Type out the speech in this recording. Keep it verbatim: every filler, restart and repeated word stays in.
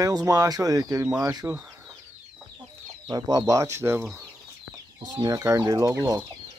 Tem uns machos aí, aquele macho vai pro abate, deve consumir a carne dele logo logo.